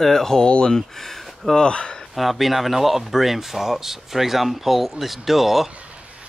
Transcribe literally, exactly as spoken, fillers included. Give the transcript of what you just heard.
uh, hole, and oh, and I've been having a lot of brain farts. For example, this door.